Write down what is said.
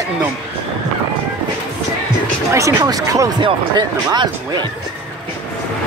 Hitting them. I seen how close they are from hitting them. That's weird.